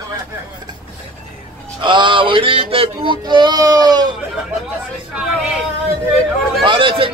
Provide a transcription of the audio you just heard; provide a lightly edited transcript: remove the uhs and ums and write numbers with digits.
¡Ah, grite, puto! Parece.